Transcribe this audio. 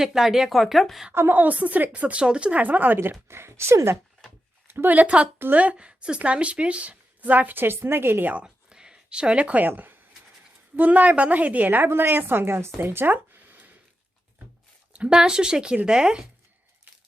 Diye korkuyorum. Ama olsun, sürekli satış olduğu için her zaman alabilirim. Şimdi böyle tatlı süslenmiş bir zarf içerisinde geliyor. Şöyle koyalım. Bunlar bana hediyeler. Bunları en son göstereceğim. Ben şu şekilde.